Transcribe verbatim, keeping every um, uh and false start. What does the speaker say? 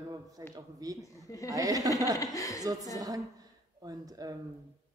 Nur vielleicht auf dem Weg sozusagen. Und ähm,